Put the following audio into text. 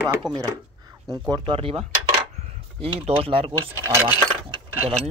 Abajo, mira, un corto arriba y dos largos abajo. De la misma.